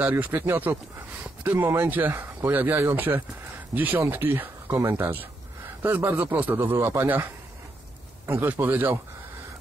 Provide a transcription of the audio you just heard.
Dariusz Pietniowczuk. W tym momencie pojawiają się dziesiątki komentarzy. To jest bardzo proste do wyłapania. Ktoś powiedział,